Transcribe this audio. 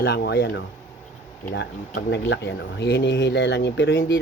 Lang, oh, ayan oh. Pag naglock yan, oh, hinihila lang yun. Pero hindi.